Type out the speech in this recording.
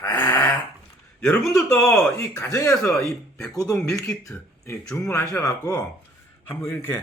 아, 여러분들도 이 가정에서 이 백고동 밀키트 주문하셔갖고 한번 이렇게.